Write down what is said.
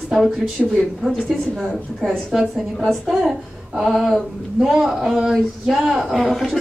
Стало ключевым. Ну, действительно, такая ситуация непростая. Но я хочу